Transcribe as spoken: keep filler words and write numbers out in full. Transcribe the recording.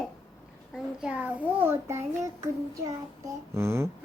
왕자하고 나는 군주한테. 응.